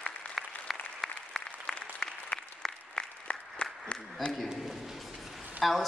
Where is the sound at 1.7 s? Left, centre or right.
Left.